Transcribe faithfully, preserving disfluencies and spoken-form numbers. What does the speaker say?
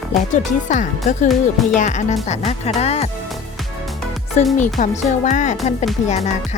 และจุดที่ สาม ก็คือพญาอนันตนาคราช ซึ่งมีความเชื่อว่าท่านเป็นพญานาคา